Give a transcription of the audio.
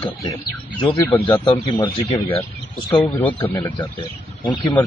करते हैं। जो भी बन जाता है उनकी मर्जी के बगैर उसका वो विरोध करने लग जाते हैं। उनकी मर्जी।